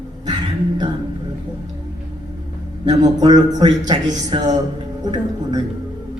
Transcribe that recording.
바람도 안 불고 너머골 골짜기서 울어오는.